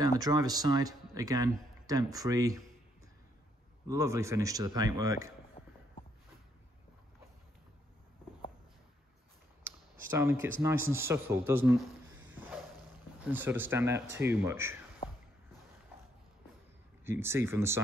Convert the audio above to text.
Down the driver's side, again, dent free, lovely finish to the paintwork. Styling kit's nice and subtle, doesn't sort of stand out too much. You can see from the side.